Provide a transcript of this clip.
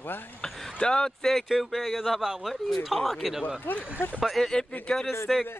What? Don't stick two fingers up my. What are you talking about? What? But if you're gonna stick.